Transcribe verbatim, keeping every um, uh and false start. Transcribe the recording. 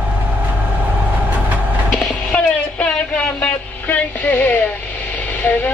Hello, Paragon, that's great to hear. Over.